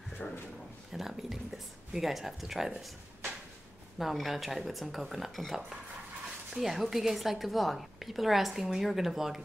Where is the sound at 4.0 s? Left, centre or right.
Centre.